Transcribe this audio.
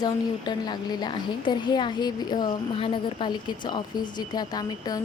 जाऊन U turn लागलेला आहे. तर हे आहे महानगरपालिकेचं ऑफिस, जिथे आता आम्ही टर्न.